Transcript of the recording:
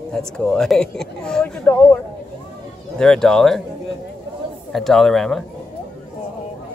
That's cool. They're like $1. They're $1? At Dollarama?